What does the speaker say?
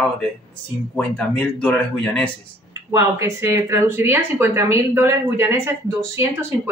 De 50.000 dólares guyaneses. Wow, que se traduciría en 50.000 dólares guyaneses, 250